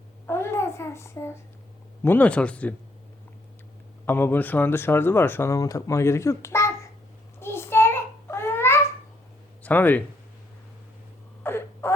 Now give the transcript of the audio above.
Onu da çalıştır. Bunu da mı çalıştırayım? Ama bunun şu anda şarjı var. Şu anda bunu takmaya gerek yok ki. Bak dişleri onu ver. Sana vereyim.